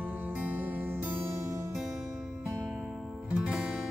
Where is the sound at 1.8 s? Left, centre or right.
Centre.